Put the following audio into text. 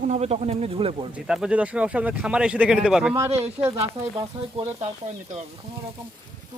হবে তখন এমনি ঝুলে পড়বে। জি, তারপর যে দর্শক অবশ্যই আপনার খামারে এসে দেখে নিতে পারবে। খামারে এসে যাচাই বাছাই করে তারপরে নিতে পারবে, কোনো রকম।